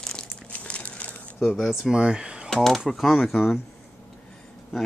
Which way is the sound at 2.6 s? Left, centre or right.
Centre.